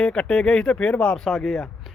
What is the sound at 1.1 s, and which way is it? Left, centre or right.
Speech, centre.